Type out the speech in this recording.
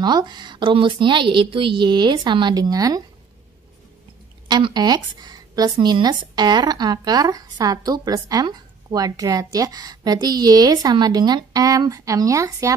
0. Rumusnya yaitu Y sama dengan mx plus minus R akar 1 plus M kuadrat ya. Berarti Y sama dengan M. M-nya siapa?